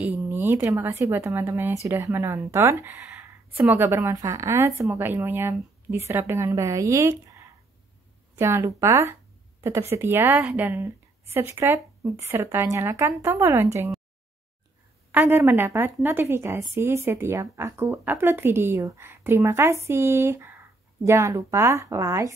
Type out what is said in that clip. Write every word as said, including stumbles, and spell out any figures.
Ini. Terima kasih buat teman-teman yang sudah menonton. Semoga bermanfaat, semoga ilmunya diserap dengan baik. Jangan lupa tetap setia dan subscribe serta nyalakan tombol lonceng agar mendapat notifikasi setiap aku upload video. Terima kasih. Jangan lupa like,